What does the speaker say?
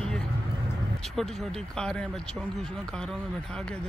ये छोटी छोटी कारें बच्चों की, उसमें कारों में बैठा के।